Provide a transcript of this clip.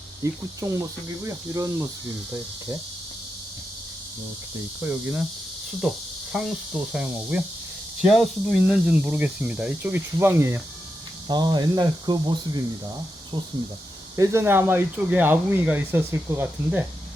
입구 쪽 모습이고요. 이런 모습입니다. 이렇게 돼 있고 여기는 수도, 상수도 사용하고요. 지하수도 있는지는 모르겠습니다. 이쪽이 주방이에요. 아, 옛날 그 모습입니다. 좋습니다. 예전에 아마 이쪽에 아궁이가 있었을 것 같은데.